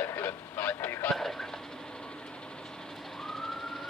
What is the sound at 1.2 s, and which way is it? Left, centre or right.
Vehicle, centre.